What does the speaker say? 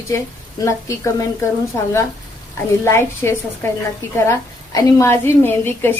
नक्की कमेंट करून सांगा आणि like, share, subscribe नक्की करा. आणि माझी मेहंदी कशी.